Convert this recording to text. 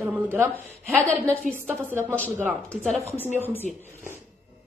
درهم الغرام. هذا البنات فيه 6.12 غرام، 3550.